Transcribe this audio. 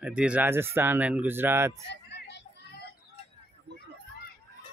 The Rajasthan and Gujarat.